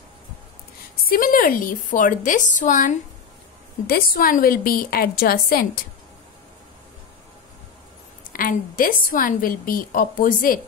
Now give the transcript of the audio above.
Similarly, for this one, this one will be adjacent and this one will be opposite.